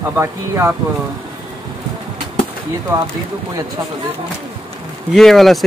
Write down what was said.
अब बाकी आप ये तो आप दे दो, कोई अच्छा सा दे दो। ये वाला।